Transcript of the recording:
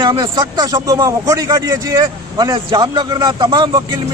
અમે સખ્ત શબ્દોમાં વખોડી કાઢીએ છીએ અને જામનગરના તમામ વકીલ.